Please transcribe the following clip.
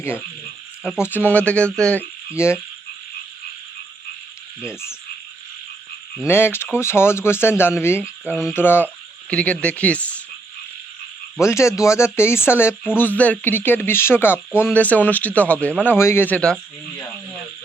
আর পশ্চিমবঙ্গ থেকে ইয়ে। বেশ, নেক্সট খুব সহজ কোশ্চেন, জানবি কারণ তোরা ক্রিকেট দেখিস। বলছে 2023 সালে পুরুষদের ক্রিকেট বিশ্বকাপ কোন দেশে অনুষ্ঠিত হবে? মানে হয়ে গেছে এটা। ইন্ডিয়া।